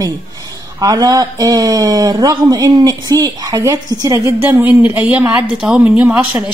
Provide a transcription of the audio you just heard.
على الرغم ان في حاجات كتيرة جدا، وان الأيام عدت اهو من يوم 10.